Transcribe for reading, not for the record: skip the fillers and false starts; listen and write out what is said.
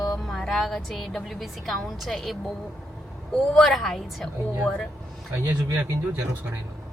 મારા જે WBC count છે એ બહુ ઓવર હાઈ છે, ઓવર. અહીંયા જ ઊભી રાખીને જો, ઝેરોક્ષ કરાવી લો.